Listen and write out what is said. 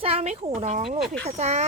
เจ้าไม่ขู่น้องลูกพี่ข้าเจ้า